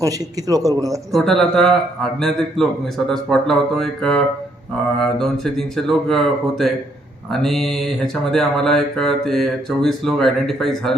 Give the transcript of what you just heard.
किती लोकांवर गुन्हा दाखल? टोटल आता अज्ञातित लोक, मी स्वतः स्पॉटला होतो, एक 200-300 लोक होते आणि ह्याच्यामध्ये आम्हाला एक ते 24 लोक आयडेंटिफाय झाले.